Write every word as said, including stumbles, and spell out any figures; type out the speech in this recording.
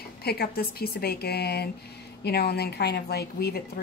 Pick up this piece of bacon, you know, and then kind of like weave it through.